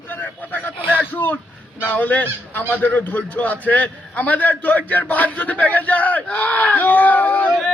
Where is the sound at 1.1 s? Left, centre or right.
Left.